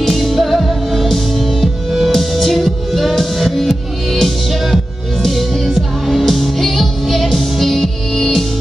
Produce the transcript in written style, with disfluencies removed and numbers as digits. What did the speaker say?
To the creatures inside, hills get steep.